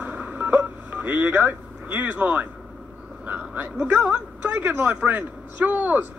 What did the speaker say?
Oh, here you go. Use mine. No, mate. Well, go on. Take it, my friend. It's yours.